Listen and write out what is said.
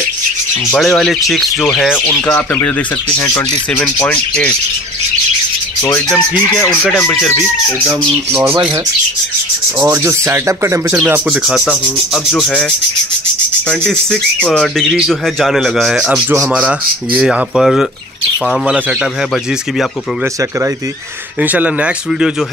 बड़े वाले चिक्स जो है उनका आप टेम्परेचर देख सकते हैं 27.8, तो एकदम ठीक है, उनका टेम्परेचर भी एकदम नॉर्मल है। और जो सेटअप का टेम्परेचर मैं आपको दिखाता हूँ, अब जो है 26 डिग्री जो है जाने लगा है। अब जो हमारा ये यहाँ पर फार्म वाला सेटअप है, बजीज़ की भी आपको प्रोग्रेस चेक कराई थी। इंशाल्लाह नेक्स्ट वीडियो जो है।